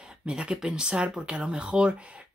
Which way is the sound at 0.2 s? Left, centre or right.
Right.